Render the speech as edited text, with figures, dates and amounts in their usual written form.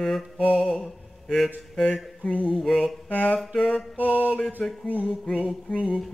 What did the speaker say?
All, it's a cruel world after all. It's a cruel, cruel, cruel.